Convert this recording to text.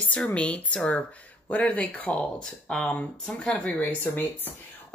Erasermates, or what are they called? Some kind of eraser mates.